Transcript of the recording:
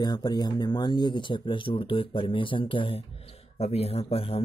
यहाँ पर ये हमने मान लिया कि 6 प्लस √2 एक परिमेय संख्या है। अब यहाँ पर हम।